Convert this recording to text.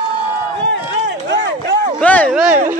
Woi, woi.